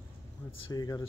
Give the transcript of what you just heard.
Let's see, you got a